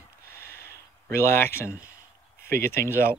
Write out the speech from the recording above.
Relax and figure things out.